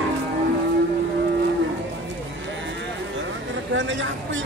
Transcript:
Regane apik.